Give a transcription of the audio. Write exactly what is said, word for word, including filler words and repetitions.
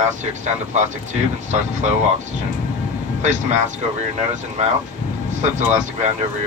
Mask to extend the plastic tube and start the flow of oxygen. Place the mask over your nose and mouth. Slip the elastic band over your